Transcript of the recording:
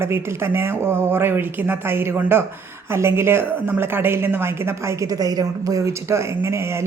വീട്ടിൽ തന്നെ ഓറ ഒഴിക്കുന്ന തൈര് കൊണ്ടോ അല്ലെങ്കിൽ നമ്മൾ കടയിൽ നിന്ന് വാങ്ങിക്കുന്ന പാക്കറ്റ് തൈര് ഉപയോഗിച്ചിട്ടോ എങ്ങനെയായാലും.